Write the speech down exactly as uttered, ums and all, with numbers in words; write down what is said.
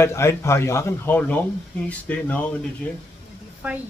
Seit ein paar Jahren, how long he stay now in the jail? Maybe five.